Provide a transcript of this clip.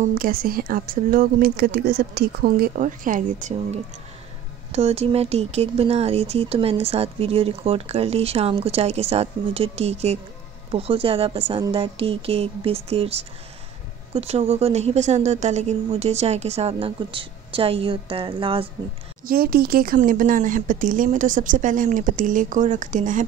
कैसे हैं आप सब लोग? उम्मीद करती हूँ कि सब ठीक होंगे और खैरियत से होंगे। तो जी मैं टी केक बना रही थी तो मैंने साथ वीडियो रिकॉर्ड कर ली। शाम को चाय के साथ मुझे टी केक बहुत ज़्यादा पसंद है। Tea cake, biscuits कुछ लोगों को नहीं पसंद होता, लेकिन मुझे चाय के साथ ना कुछ चाहिए होता है लाजमी। ये टी केक हमने बनाना है पतीले में। तो सबसे पहले हमने पतीले को रख देना है।